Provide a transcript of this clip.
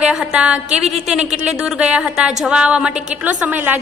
હતા, કેવી રીતે ને કેટલે દૂર ગયા હતા, જવા આવવા માટે કેટલો સમય લાગ્યો?